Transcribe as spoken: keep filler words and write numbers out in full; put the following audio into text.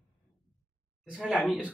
त्यस कारणले हामी।